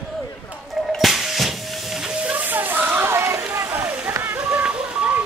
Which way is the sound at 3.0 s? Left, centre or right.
Right.